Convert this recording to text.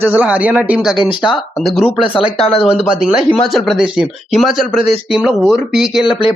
ஹரியானா டீமுக்கு அகைன்ஸ்டா அந்த குரூப்ல செலக்ட் ஆனது வந்து பாத்தீங்கன்னா ஹிமாச்சல் பிரதேஷ் டீம். ஹிமாச்சல் பிரதேஷ் டீம்ல ஒரு பிகேல பிளே.